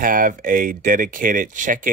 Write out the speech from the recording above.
Have a dedicated check-in.